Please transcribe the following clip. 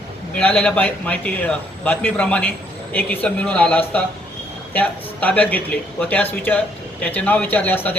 मिळालेल्या माहिती बातमीप्रमाणे एक इसम मिळून आला असता त्या ताब्यात घेतले व त्याचे नाव विचारले असता.